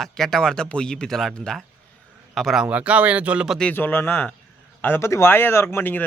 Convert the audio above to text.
கெட்ட வார்த்தை பொய் பித்தலாட்டம் தான். அப்புறம் அவங்க அக்காவை என்ன சொல்ல பற்றி சொல்லணும்னா அதை பற்றி வாயே திறக்க மாட்டேங்கிறாரு.